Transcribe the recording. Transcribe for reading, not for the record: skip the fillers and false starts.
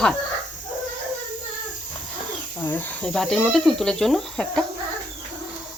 ভাত। আর এই ভাতের মধ্যে তুলতুলের জন্য একটা।